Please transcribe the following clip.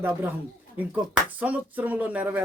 Abraham, ఇంకొక సంవత్సరంలో నెరవేరు.